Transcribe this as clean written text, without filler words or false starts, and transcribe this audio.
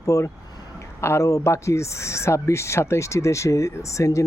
পর আরও বাকি 26-27টি দেশে সেনজেন।